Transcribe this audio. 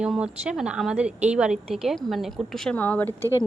হচ্ছে, মানে আমাদের এই বাড়ির থেকে, মানে কুট্টুসের মামা বাড়ির থেকে।